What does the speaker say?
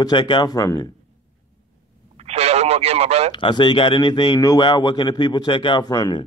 Check out from you? Say that one more again, my brother. I say, you got anything new out? What can the people check out from you?